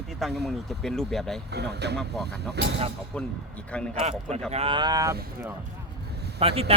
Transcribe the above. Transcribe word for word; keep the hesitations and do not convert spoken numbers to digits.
ที่ตั้งอยู่หมองนี้จะเป็นรูปแบบใดพี่น้องจะมาพอกันเนาะครับขอบคุณอีกครั้งหนึ่งครับขอบคุณครับ ครับ ฝากติดตาม